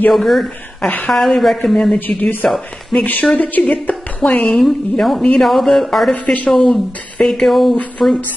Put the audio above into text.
Yogurt, I highly recommend that you do so. Make sure that you get the plain. You don't need all the artificial fake fruits.